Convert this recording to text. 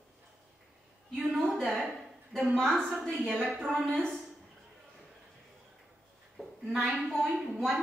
You know that the mass of the electron is 9.1